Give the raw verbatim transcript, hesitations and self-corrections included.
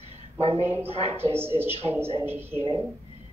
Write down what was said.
My main practice is Chinese energy healing.